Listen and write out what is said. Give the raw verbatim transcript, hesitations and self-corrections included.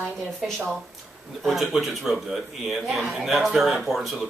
And official. Which, which is real good, and, and, and that's Yeah, that'll help. very important so the